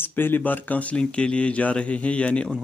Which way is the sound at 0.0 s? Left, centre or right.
Left.